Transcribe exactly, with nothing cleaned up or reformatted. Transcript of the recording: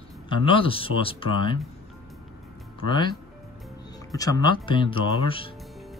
Another Source Prime, right? Which I'm not paying dollars.